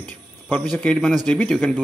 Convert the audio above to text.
Forfeiture credit minus debit, you can do.